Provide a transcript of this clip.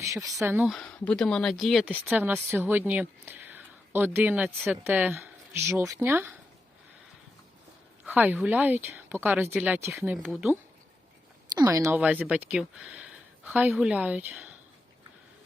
Що все, ну, будемо надіятись. Це в нас сьогодні 11 жовтня. Хай гуляють, поки розділяти їх не буду. Маю на увазі батьків. Хай гуляють.